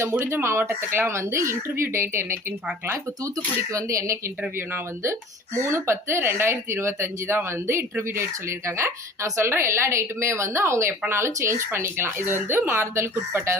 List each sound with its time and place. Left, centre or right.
0.3 s speech: right
3.3 s speech: right
4.5 s speech: right
5.5 s speech: right